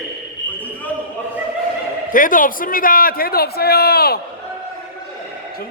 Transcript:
데드 없습니다. 데드 없어요.